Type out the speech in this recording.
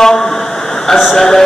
Assalamualaikum.